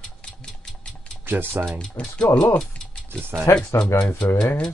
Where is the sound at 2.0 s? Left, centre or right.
Centre.